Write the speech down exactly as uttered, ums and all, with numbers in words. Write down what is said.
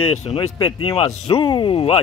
Isso, no espetinho azul.